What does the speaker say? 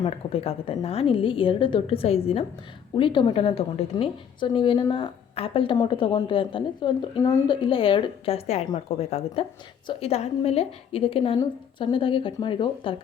ಮಾಡ್ಕೋಬೇಕಾಗುತ್ತೆ. ನಾನಿಲ್ಲಿ 2 ದೊಡ್ಡ ಸೈಜಿನ ಹುಳಿ ಟೊಮೆಟೊನ ತೊಗೊಂಡಿದ್ದೀನಿ. ಸೊ ನೀವೇನನ್ನ ಆ್ಯಪಲ್ ಟೊಮೊಟೊ ತೊಗೊಂಡ್ರಿ ಅಂತಂದರೆ ಸೊ ಒಂದು ಇನ್ನೊಂದು ಇಲ್ಲ 2 ಜಾಸ್ತಿ ಆ್ಯಡ್ ಮಾಡ್ಕೋಬೇಕಾಗುತ್ತೆ. ಸೊ ಇದಾದಮೇಲೆ ಇದಕ್ಕೆ ನಾನು ಸಣ್ಣದಾಗಿ ಕಟ್ ಮಾಡಿರೋ ತರಕಾರಿ.